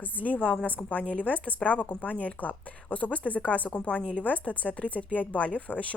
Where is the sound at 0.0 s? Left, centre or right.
Left.